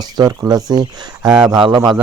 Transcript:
স্তর খুলেছি, ভালো।